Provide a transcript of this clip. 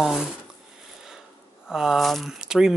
3